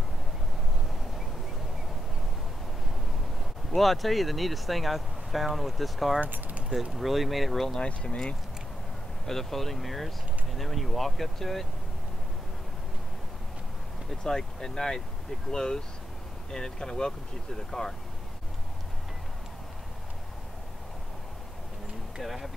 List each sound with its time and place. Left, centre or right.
3.7 s speech: centre
9.2 s speech: centre
14.2 s speech: centre
22.2 s speech: centre